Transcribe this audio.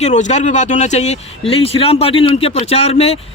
के रोजगार में बात होना चाहिए। लेकिन श्रीराम पाटिल उनके प्रचार में।